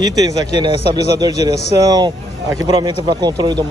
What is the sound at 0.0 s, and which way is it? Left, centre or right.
Speech, centre.